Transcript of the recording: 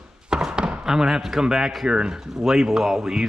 I'm gonna have to come back here and label all these.